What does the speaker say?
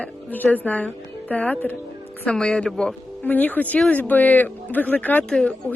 Вже знаю, театр — це моя любов. Мені хотілося би викликати у